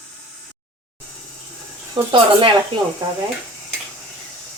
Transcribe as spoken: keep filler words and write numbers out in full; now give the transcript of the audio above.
ഒന്ന് തുറന്ന് ഇളക്കി നോക്കാവേ.